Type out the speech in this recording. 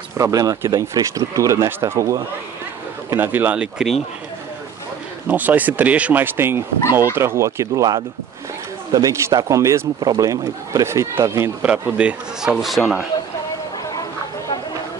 Os problemas aqui da infraestrutura nesta rua, aqui na Vila Alecrim. Não só esse trecho, mas tem uma outra rua aqui do lado, também que está com o mesmo problema e o prefeito está vindo para poder solucionar.